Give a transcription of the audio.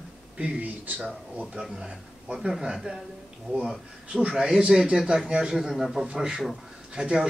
Певица оперная. Оперная? Да. Вот. Слушай, а если я тебя так неожиданно попрошу, хотя